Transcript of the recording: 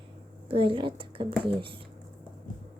Böyle takabiliyorsun.